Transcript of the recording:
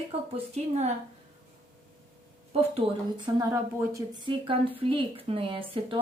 Цикл постійно повторюється на роботі. Ці конфліктні ситуації.